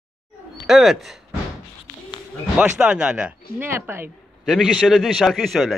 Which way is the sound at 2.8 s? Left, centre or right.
Centre.